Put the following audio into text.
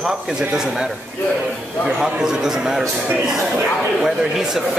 Hopkins, it doesn't matter. If you're Hopkins, it doesn't matter because whether he's a